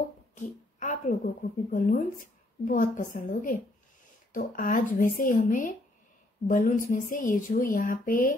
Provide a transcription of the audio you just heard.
कि आप लोगों को भी बलून्स बहुत पसंद होंगे। तो आज वैसे ही हमें बलून्स में से ये जो यहाँ पे।